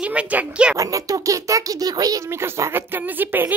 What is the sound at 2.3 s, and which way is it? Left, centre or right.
Speech, right.